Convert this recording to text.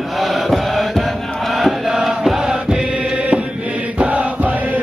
أبدا على حبيبك خير.